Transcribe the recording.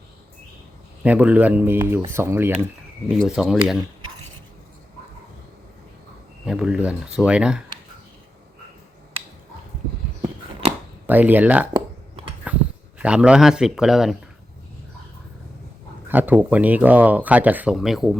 แม่บุญเรือนมีอยู่สองเหรียญมีอยู่สองเหรียญ แม่บุญเรือนสวยนะ ไปเหรียญละ350ก็แล้วกัน ถ้าถูกกว่านี้ก็ค่าจัดส่งไม่คุ้ม